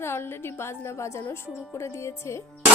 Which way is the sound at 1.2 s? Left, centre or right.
Left.